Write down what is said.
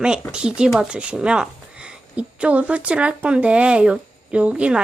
뒤집어 주시면 이쪽을 풀칠을 할 건데 여기나.